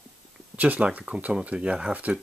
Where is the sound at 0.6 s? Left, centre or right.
Right.